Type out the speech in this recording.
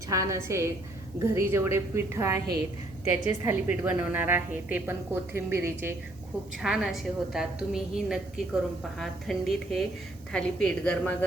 छान असे घरी जेवढे पीठ आहेत त्याचेच थालीपीठ बनवणार आहे, ते पण कोथिंबिरीचे. खूप छान असे होतात, तुम्हीही नक्की करून पहा. थंडीत हे थालीपीठ गरमागरम.